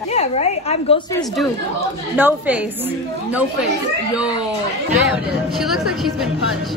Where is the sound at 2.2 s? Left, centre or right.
Centre.